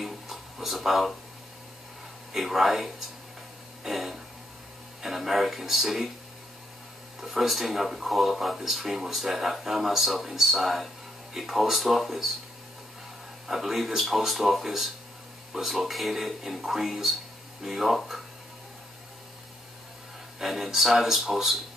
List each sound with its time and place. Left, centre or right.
0.0 s a sound: centre
2.3 s speech: centre
7.3 s speech: centre
13.5 s speech: centre
20.3 s speech: centre